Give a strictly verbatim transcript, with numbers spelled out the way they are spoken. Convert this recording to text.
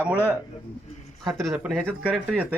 त्यामुळं खात्री, पण ह्याच्यात करेक्ट येतं.